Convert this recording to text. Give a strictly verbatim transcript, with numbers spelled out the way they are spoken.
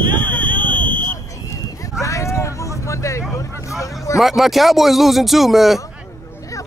Giants gonna lose Monday. My, my Cowboys losing too, man.